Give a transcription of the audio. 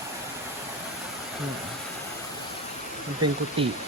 มันเป็นกุฏิ